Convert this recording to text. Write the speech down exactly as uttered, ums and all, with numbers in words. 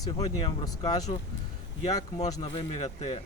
Сьогодні я вам розкажу, як можна виміряти.